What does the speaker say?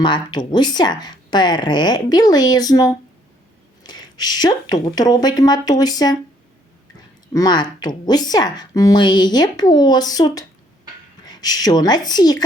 Матуся пере білизну. Що тут робить матуся? Матуся миє посуд. Що на цій